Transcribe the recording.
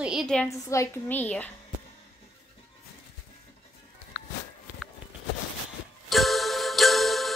Dances like me.